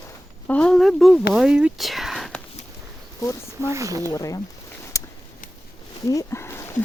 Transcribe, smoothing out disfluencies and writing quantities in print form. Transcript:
Але бувають форс-мажори. І